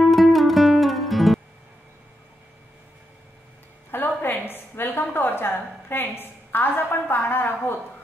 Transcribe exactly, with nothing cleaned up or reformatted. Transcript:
Hello friends, welcome to our channel. Friends, आज आपण पाहणार आहोत.